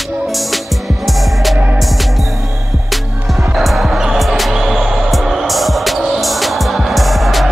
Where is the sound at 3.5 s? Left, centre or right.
Centre.